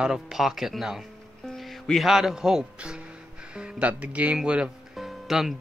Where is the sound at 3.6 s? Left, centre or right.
Right.